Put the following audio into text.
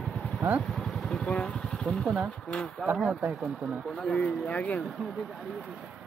हाँ, कोनकोना। कौन कोना? कहाँ होता है कोनकोना? आगे।